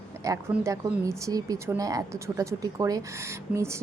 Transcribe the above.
এখন দেখো মিছরির পিছনে এত ছোটাছুটি করে মিছরি।